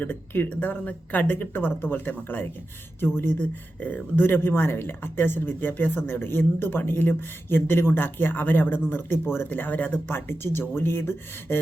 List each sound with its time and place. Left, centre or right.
0.0 s speech: left
3.8 s speech: left
10.2 s speech: left